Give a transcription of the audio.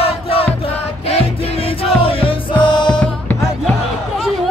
KTV 조윤선. 여기까지.